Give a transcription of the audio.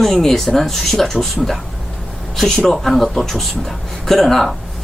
의미에서는 수시가 좋습니다. 수시로 하는 것도 좋습니다. 그러나